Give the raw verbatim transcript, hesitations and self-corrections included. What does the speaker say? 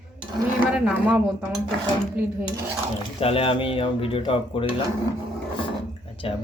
আমি এবারে নামাবো, তো আমার তো কমপ্লিট হয়ে গেছে। তাহলে আমি আমার ভিডিওটা অফ করে দিলাম। আচ্ছা।